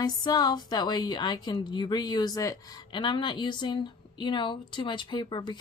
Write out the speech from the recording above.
Myself, that way I can reuse it, and I'm not using, you know, too much paper.